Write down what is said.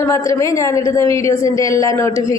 മാത്രമേ ഞാനിടുന്ന വീഡിയോസിന്റെ എല്ലാ നോട്ടിഫിക്കേഷൻ.